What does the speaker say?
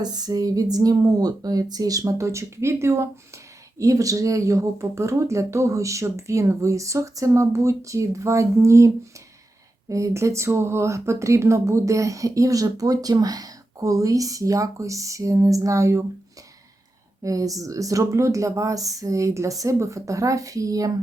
Відзніму цей шматочок відео і вже його поперу для того, щоб він висох. Це, мабуть, 2 дні для цього потрібно буде. І вже потім колись якось, не знаю, зроблю для вас і для себе фотографії.